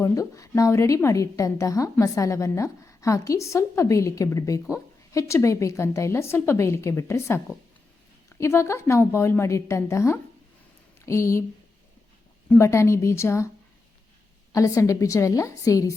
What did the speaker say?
ನಾವು ರೆಡಿ ಮಾಡಿ ಇಟ್ಟಂತಹ ಮಸಾಲವನ್ನು ಹಾಕಿ ಸ್ವಲ್ಪ ಬೇಯಲಿಕ್ಕೆ ಬಿಡಬೇಕು. ಹೆಚ್ಚು ಬೇಯಬೇಕಂತ ಇಲ್ಲ, ಸ್ವಲ್ಪ ಬೇಯಲಿಕ್ಕೆ ಬಿಟ್ಟರೆ ಸಾಕು. ಇವಾಗ ನಾವು ಬಾಯ್ಲ್ ಮಾಡಿ ಇಟ್ಟಂತಹ ಈ ಬಟಾಣಿ ಬೀಜ, ಅಲಸಂಡೆ ಬೀಜವೆಲ್ಲ ಸೇರಿಸಿ.